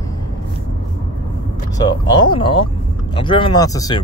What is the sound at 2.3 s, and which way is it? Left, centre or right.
Speech, centre.